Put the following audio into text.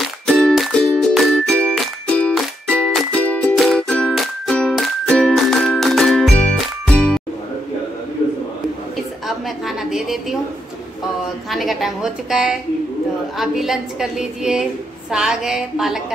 अब मैं खाना दे देती हूँ और खाने का टाइम हो चुका है, तो आप भी लंच कर लीजिए। साग है, पालक का।